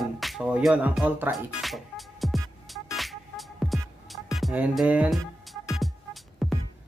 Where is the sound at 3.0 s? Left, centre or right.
Centre.